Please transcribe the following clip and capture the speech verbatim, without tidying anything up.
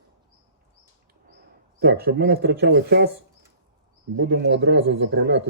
Так, щоб ми не втрачали час, будемо одразу заправляти.